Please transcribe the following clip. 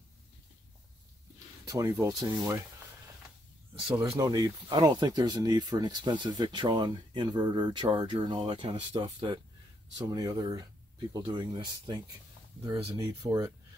20 volts anyway. So there's no need. I don't think there's a need for an expensive Victron inverter, charger, and all that kind of stuff that so many other people doing this think there is a need for it.